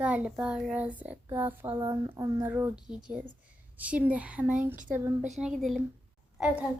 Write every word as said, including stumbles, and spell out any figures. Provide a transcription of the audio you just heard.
Galiba Razega falan onları okuyacağız. Şimdi hemen kitabın başına gidelim. Evet.